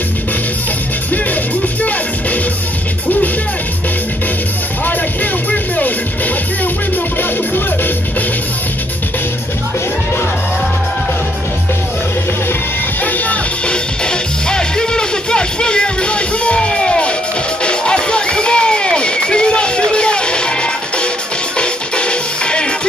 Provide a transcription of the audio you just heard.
Yeah, who's next? Who's next? All right, I can't windmill. I can't windmill, but I can flip. All right, give it up for Fat Boogie, everybody. Come on! I said, come on! Give it up, give it up! And